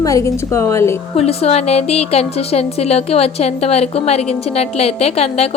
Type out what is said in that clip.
మరిగించుకోవాలి. పులుసు అనేది ఈ కన్సిస్టెన్సీలోకి వచ్చేంత వరకు మరిగించినట్లయితే కంద.